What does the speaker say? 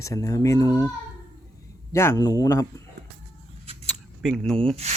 เสนอเมนู ย่างหนูนะครับ ปิ้งหนู